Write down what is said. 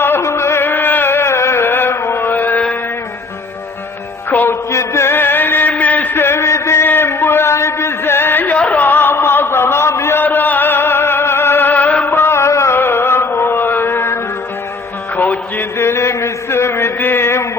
Kalk gidelim sevdim, bu el bize yaramaz anam yaramaz. Kalk gidelim sevdim.